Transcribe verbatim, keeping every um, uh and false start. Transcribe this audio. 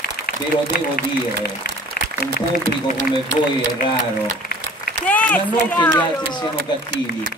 Ve lo devo dire, un pubblico come voi è raro, ma non che gli altri siano cattivi.